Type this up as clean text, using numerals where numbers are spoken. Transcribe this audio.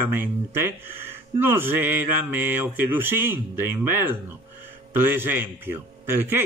No xera meo che lusin de inverno, per esempio, perché?